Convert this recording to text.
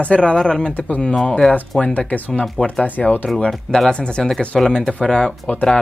Cerrada realmente pues no te das cuenta que es una puerta hacia otro lugar. Da la sensación de que solamente fuera otra